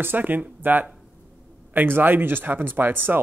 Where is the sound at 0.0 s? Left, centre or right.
Right.